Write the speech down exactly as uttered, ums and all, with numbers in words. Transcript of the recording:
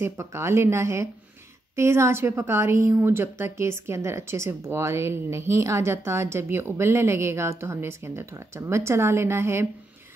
पका लेना है। तेज़ आंच पे पका रही हूँ जब तक कि इसके अंदर अच्छे से बॉयल नहीं आ जाता। जब ये उबलने लगेगा तो हमने इसके अंदर थोड़ा चम्मच चला लेना है।